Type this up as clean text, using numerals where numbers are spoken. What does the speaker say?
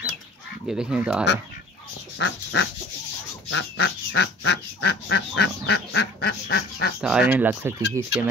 ये देखें तार है, तार इन्हें लग सकती थी, इसलिए।